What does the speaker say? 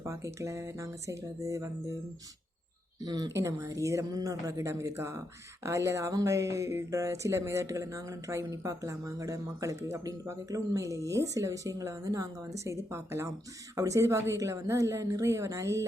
பார்க்கல நாங்கள் செய்கிறது வந்து என்ன மாதிரி இதில் முன்னேற இடம் இருக்கா, அல்லது அவங்களோட சில மெத்தட்களை நாங்களும் ட்ரை பண்ணி பார்க்கலாமா எங்களோட மக்களுக்கு அப்படின்னு பார்க்கல உண்மையிலேயே சில விஷயங்களை வந்து நாங்கள் வந்து செய்து பார்க்கலாம். அப்படி செய்து பார்க்கல வந்து அதில் நிறைய நல்ல.